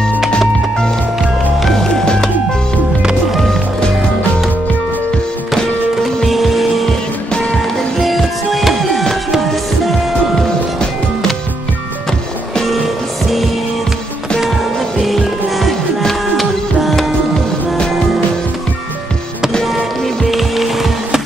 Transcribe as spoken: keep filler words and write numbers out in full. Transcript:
Let me be.